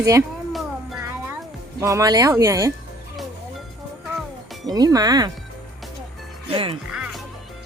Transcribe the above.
เจ๊ แม่หมอมาแล้ว หมอมาแล้วอยู่ไหน อยู่ในห้อง ยังไม่มา